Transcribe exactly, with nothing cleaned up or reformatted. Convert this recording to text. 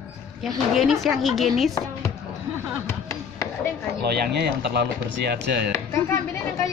Yang higienis, yang higienis. Loyangnya yang terlalu bersih aja ya. Kakak ambilin yang kayu.